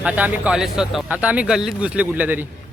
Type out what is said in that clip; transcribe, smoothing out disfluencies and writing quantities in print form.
आता आम्ही कॉलेज होतो. आता आम्ही गल्लीत घुसले कुठल्या तरी.